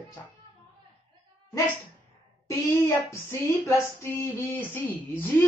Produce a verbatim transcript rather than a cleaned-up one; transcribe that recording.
Next T F C plus T V C is.